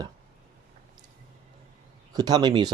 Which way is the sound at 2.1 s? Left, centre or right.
Centre.